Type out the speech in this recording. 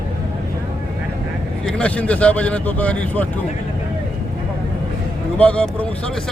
एकनाथ शिंदे साहेबांच्या नेतृत्वाखाली विश्वास ठेवून विभाग प्रमुख सगळे.